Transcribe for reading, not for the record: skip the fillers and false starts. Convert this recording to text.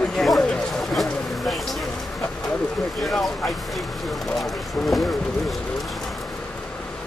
Thank you. You know, I think you're right. Over there, over there, over there.